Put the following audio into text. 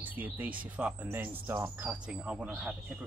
The adhesive up and then start cutting. I want to have